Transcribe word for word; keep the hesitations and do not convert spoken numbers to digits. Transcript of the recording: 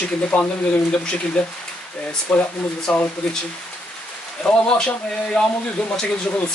Şekilde pandemi döneminde bu şekilde e, spor yapmamızı sağladıkları için. Hava bu akşam e, yağmurluydu. Maça gelecek olursak.